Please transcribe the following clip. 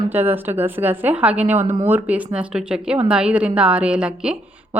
ಚಮಚದಷ್ಟು ಗಸಗಸೆ, ಹಾಗೆಯೇ ಒಂದು 3 ಪೀಸ್ನಷ್ಟು ಚಕ್ಕೆ, ಒಂದು 5ರಿಂದ 6 ಏಲಕ್ಕಿ.